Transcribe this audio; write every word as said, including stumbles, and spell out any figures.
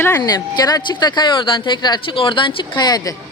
Gel annem. Gel hadi çık da kay oradan, tekrar çık. Oradan çık kay hadi.